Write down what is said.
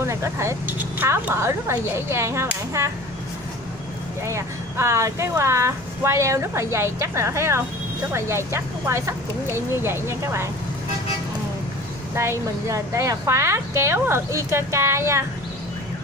Này có thể tháo mở rất là dễ dàng ha bạn ha. Đây cái quai đeo rất là dày chắc nè, thấy không? Rất là dày chắc, cái quai sắt cũng vậy như vậy nha các bạn. Đây mình đây là khóa kéo IKK nha.